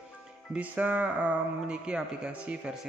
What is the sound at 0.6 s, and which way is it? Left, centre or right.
A man's voice, right.